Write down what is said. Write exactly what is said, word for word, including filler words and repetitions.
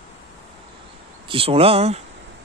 Qui sont là, hein.